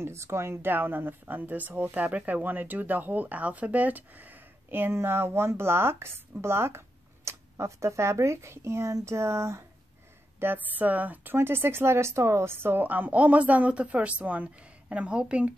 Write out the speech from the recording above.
It's going down on this whole fabric. I want to do the whole alphabet in one block of the fabric, and that's 26 letters total. So I'm almost done with the first one, and I'm hoping